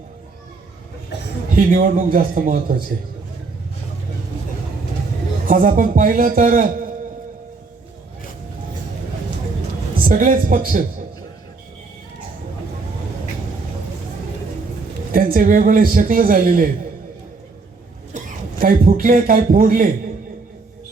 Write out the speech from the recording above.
ही निवडणूक जास्त महत्वाची आहे. आज आपण पाहिलं तर सगळेच पक्ष त्यांचे वेगवेगळे शकल झालेले आहेत, काही फुटले, काही फोडले.